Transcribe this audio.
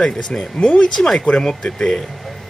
ですね、もう1枚これ持ってて、